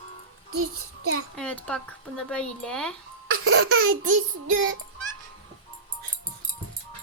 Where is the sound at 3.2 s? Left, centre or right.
Right.